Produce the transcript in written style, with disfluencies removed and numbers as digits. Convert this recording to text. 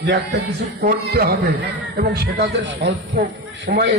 যে একটা কিছু করতে হবে এবং সেটা যে স্বল্প সময়ে।